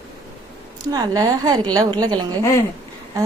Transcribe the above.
அழகா இருக்குல்ல உருளைக்கிழங்கு.